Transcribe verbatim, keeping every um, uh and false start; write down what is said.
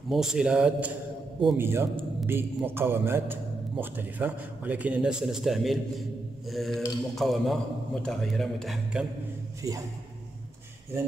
موصلات أومية بمقاومات مختلفة، ولكننا سنستعمل مقاومة متغيرة متحكم فيها. إذن.